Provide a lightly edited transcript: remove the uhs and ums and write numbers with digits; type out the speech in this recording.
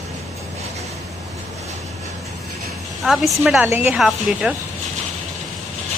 अब इसमें डालेंगे 1/2 लीटर।